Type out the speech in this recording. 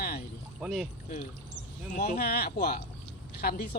อยู่ดิ โอ้นี่ เออ มองหาพวกคันที่